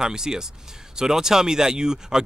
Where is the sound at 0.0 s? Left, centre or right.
Centre.